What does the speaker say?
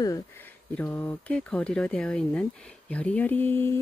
이렇게 거리로 되어 있는 여리여리.